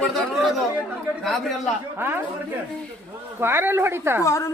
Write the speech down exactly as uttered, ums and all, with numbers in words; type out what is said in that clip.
ಗಾಬರಿ ಅಲ್ಲ. ಕ್ವಾರಲ್ಲಿ ಹೊಡಿತಾ.